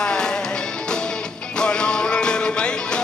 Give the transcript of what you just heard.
Put on a little makeup.